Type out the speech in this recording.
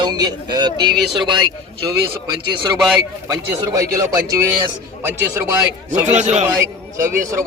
23 रुपये, 24, 25 रुपये, 25 रुपये किलो, 25, 25 रुपये, 26 रुपये, 26 रुपये.